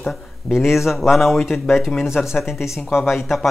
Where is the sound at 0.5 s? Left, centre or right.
Centre.